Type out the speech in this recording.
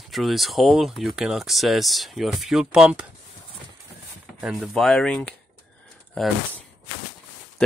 Through this hole you can access your fuel pump and the wiring, and